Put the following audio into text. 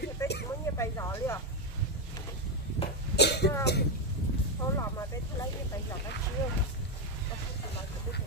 Bé chỉ muốn như bài giỏ liền. Thôi lò mà bé lấy như bài giỏ cái chiêu.